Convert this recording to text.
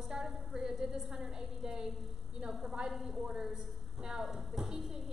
Started the PREA, did this 180-day, provided the orders. Now, the key thing